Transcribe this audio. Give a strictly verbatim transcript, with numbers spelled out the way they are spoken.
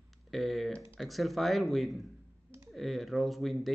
uh, Excel file with uh, rows with